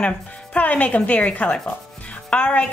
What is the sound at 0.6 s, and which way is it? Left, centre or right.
Speech, left.